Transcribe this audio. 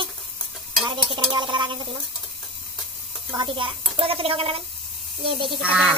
हमारे देश के तिरंगे वाले कलर आ गए तीनों, बहुत ही प्यारा। क्लोज अप से दिखाओ कैमरामैन, ये देखिए कितना प्यारा।